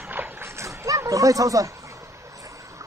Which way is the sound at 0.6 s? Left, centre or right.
Right.